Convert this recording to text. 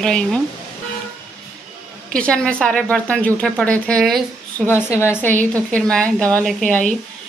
रही हूँ। किचन में सारे बर्तन जूठे पड़े थे सुबह से वैसे ही, तो फिर मैं दवा लेके आई।